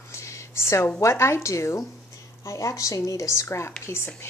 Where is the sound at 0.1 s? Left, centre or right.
Left.